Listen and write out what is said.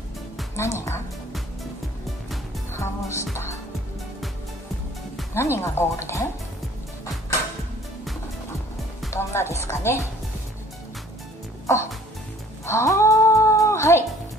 何がハムスター、何がゴールデン、どんなですかね。あ、はい。